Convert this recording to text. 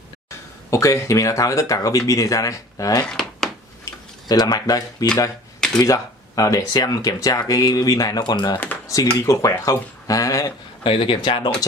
Ok, thì mình đã tháo tất cả các viên pin này ra đây. Đấy. Đây là mạch đây, pin đây. Thì bây giờ để xem kiểm tra cái pin này nó còn sinh lý còn khỏe không. Đấy. Đây, tôi kiểm tra độ.